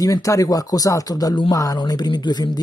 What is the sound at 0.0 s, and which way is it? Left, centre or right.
Speech, left.